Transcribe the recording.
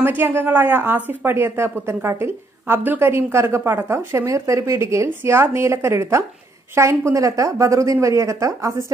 Committee അംഗങ്ങളായ Asif Padiyath Puthenkattil, Abdul Kareem Karukappadath, Shameer തെരുപീടികയിൽ, Siyad നീലക്കരെഴുത്ത്, Shine Punnilath, Badaruddin Valiyakath, assistant.